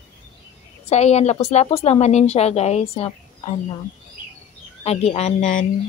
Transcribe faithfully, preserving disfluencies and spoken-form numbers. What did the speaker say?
So ayan, lapos-lapos lang man din siya guys nga ano, agianan.